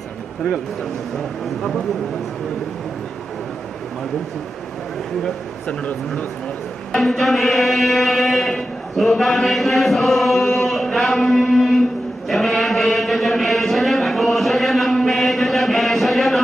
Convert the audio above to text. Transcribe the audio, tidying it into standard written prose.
సుగమిసోదం.